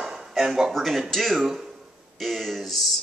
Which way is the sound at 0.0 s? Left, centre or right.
Centre.